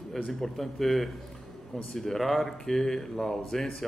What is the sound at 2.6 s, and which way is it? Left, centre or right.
A man's voice, centre.